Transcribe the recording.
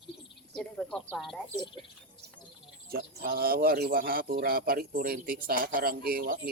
จะได้ไปเคาะฝาได้ ยะถา วาริวะหา ปูรา ปะริปูเรนติ สาคะรัง เอวะเม